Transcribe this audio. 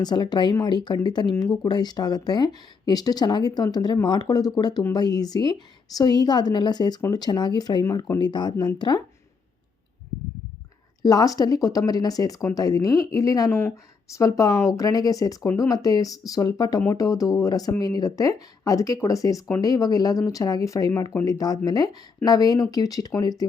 ಒಂದ್ಸಲ ಟ್ರೈ ಮಾಡಿ, ಖಂಡಿತ ನಿಮಗೂ ಕೂಡ ಇಷ್ಟ ಆಗುತ್ತೆ. ಎಷ್ಟು ಚೆನ್ನಾಗಿತ್ತು ಅಂತಂದರೆ ಮಾಡ್ಕೊಳ್ಳೋದು ಕೂಡ ತುಂಬ ಈಸಿ. ಸೊ ಈಗ ಅದನ್ನೆಲ್ಲ ಸೇರಿಸ್ಕೊಂಡು ಚೆನ್ನಾಗಿ ಫ್ರೈ ಮಾಡ್ಕೊಂಡಿದ್ದಾದ ನಂತರ ಲಾಸ್ಟಲ್ಲಿ ಕೊತ್ತಂಬರಿನ ಸೇರಿಸ್ಕೊತಾ ಇದ್ದೀನಿ. ಇಲ್ಲಿ ನಾನು ಸ್ವಲ್ಪ ಒಗ್ಗರಣೆಗೆ ಸೇರಿಸ್ಕೊಂಡು ಮತ್ತು ಸ್ವಲ್ಪ ಟೊಮೊಟೊದು ರಸಮ್ ಏನಿರುತ್ತೆ ಅದಕ್ಕೆ ಕೂಡ ಸೇರಿಸ್ಕೊಂಡು ಇವಾಗ ಎಲ್ಲದನ್ನು ಚೆನ್ನಾಗಿ ಫ್ರೈ ಮಾಡ್ಕೊಂಡಿದ್ದಾದಮೇಲೆ ನಾವೇನು ಕಿವುಚಿಟ್ಕೊಂಡಿರ್ತೀವಿ.